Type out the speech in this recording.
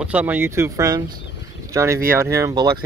What's up, my YouTube friends? Johnny V out here in Biloxi,